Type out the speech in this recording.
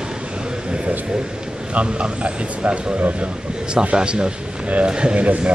Fast forward? It's fast forward right now. It's not fast enough. Yeah. It doesn't matter.